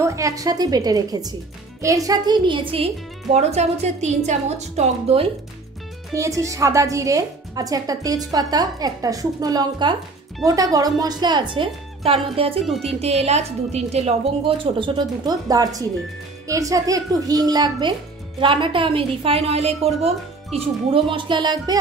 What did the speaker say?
একসাথে বেটে রেখেছি। এর সাথেই নিয়েছি বড় চামচের 3 চামচ টক দই, নিয়েছি সাদা জিরে, আছে একটা তেজপাতা, একটা শুকনো লঙ্কা, গোটা গরম মশলা আছে, তার মধ্যে আছে 2-3টে এলাচ, 2-3টে লবঙ্গ, ছোট ছোট দুটো দারচিনি। এর সাথে একটু হিং লাগবে। রান্নাটা আমি রিফাইন অয়েলে করব। কিছু গুঁড়ো মশলা লাগবে।